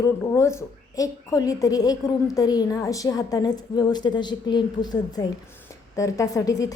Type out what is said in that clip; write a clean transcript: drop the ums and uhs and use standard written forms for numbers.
रोज एक खोली तरी, एक रूम तरी ना अशी हातानेच व्यवस्थित अशी क्लीन पुसत जाईल. तर त्यासाठीच इथे.